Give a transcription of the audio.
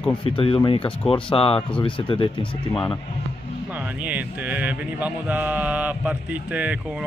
Sconfitta di domenica scorsa, cosa vi siete detti in settimana? Ma niente, venivamo da partite con